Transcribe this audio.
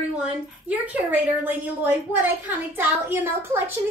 Everyone, your curator, Lainey Loy, What Iconic Doll EML Collection.